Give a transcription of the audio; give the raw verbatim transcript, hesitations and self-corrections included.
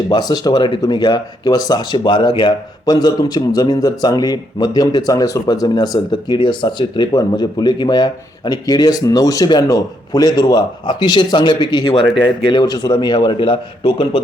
बासष्ट व्हरायटी तुम्ही घ्या किंवा सहाशे बारा घ्या. पण जर तुमची जमीन जर चांगली मध्यम ते चांगल्या स्वरूपात जमीन असेल तर के डी एस सातशे त्रेपन्न म्हणजे फुले किमया आणि के डी एस नऊशे ब्याण्णव फुले दुर्वा अतिशय चांगल्यापैकी ही व्हरायटी आहेत. गेल्या वर्षीसुद्धा मी ह्या व्हरायटीला टोकन पद्धती.